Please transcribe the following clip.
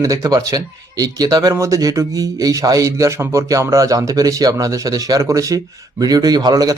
দেখতে পাচ্ছেন এই কেতাবের মধ্যে যেটুকুই এই শাহী ঈদগাহ সম্পর্কে আমরা জানতে পেরেছি, আপনাদের সাথে শেয়ার করেছি। ভিডিওটি ভালো লেগে